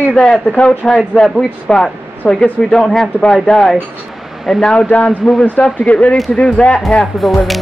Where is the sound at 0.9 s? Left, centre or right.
Centre.